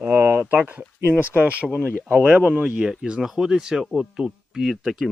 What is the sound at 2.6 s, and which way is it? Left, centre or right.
A man's voice, centre.